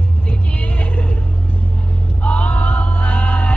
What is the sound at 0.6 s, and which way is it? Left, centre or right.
Vehicle, left.